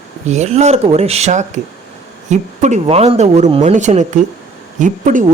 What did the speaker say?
எல்லாருக்கும் ஒரே ஷாக்கு. இப்படி வாழ்ந்த ஒரு மனுஷனுக்கு இப்படி.